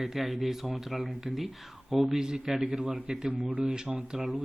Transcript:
అయితే 5 సంవత్సరాలు ఉంటుంది. ఓబీసీ కేటగిరీ వారికి అయితే 3 సంవత్సరాలు.